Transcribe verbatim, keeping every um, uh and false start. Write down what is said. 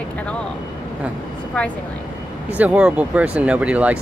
At all. Huh. Surprisingly. He's a horrible person. Nobody likes.